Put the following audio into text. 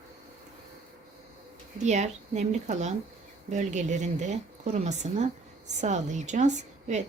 Diğer nemli kalan bölgelerinde kurumasını sağlayacağız ve